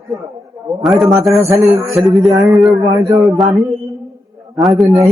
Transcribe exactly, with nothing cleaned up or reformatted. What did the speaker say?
আমি তো মাদ্রাসা ছেলে ছেলে আমি আমি তো জানি, আমি তো নেই।